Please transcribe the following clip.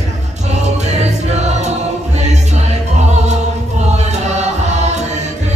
Oh, there's no place like home for the holidays.